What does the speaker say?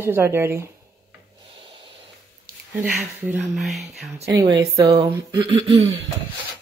Dishes are dirty. And I have food on my counter. Anyway, so.